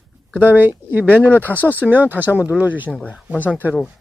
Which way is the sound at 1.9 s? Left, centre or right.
Right.